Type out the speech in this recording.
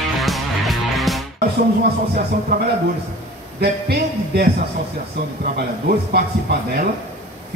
Nós somos uma associação de trabalhadores. Depende dessa associação de trabalhadores participar dela.